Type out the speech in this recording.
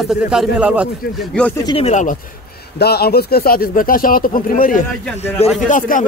Care mi l-a luat. Eu știu cine mi l-a luat. Dar am văzut că s-a dezbrăcat și a luat-o pe primărie. Verificați camera.